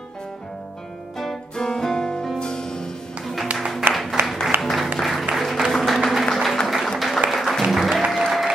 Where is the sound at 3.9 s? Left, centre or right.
Centre.